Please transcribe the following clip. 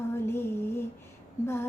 বলে।